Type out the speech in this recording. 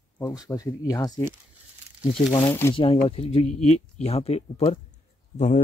और उसके बाद फिर यहाँ से नीचे को आना है। नीचे आने के बाद फिर जो ये यहाँ पे ऊपर तो हमें।